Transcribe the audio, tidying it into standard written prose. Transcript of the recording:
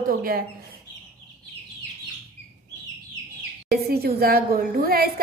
हो गया है। देसी चूजा गोल्डू है इसका।